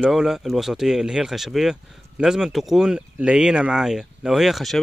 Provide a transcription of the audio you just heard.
العقلة الوسطية اللي هي الخشبية لازم تكون لينة معايا، لو هي خشبية.